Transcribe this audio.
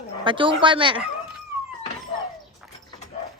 ไปจูงไปแม่